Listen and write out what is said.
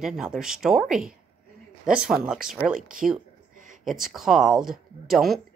Another story. This one looks really cute. It's called Don't